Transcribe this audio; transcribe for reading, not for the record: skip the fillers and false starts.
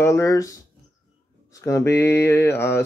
Colors. It's gonna be